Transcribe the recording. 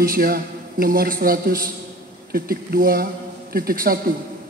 Indonesia nomor 100.2.1.